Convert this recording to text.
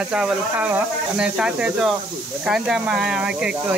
ચાવલ ખાવા અને સાથે જો કાંદામાં કંઈક.